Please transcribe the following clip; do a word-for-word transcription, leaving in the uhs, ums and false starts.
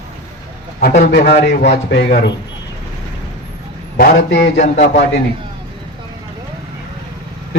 అటల్ బిహారీ వాజ్పేయి గారు భారతీయ జనతా పార్టీని.